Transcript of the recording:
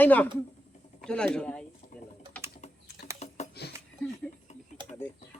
না, চলে আসো।